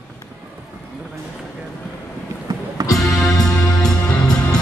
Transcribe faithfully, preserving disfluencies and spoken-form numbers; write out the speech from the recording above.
Drvene šegere.